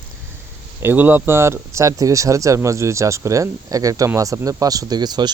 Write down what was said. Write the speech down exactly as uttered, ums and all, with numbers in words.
এগুলো আপনার চার থেকে সাড়ে চার মাস যদি চাষ করেন, এক একটা মাছ আপনার পাঁচশো থেকে ছয়শো।